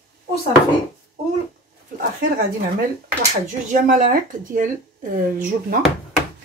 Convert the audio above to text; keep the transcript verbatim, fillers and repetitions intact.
وصافي. وفي الأخير غادي نعمل واحد جوج ديال الملاعق ديال الجبنة.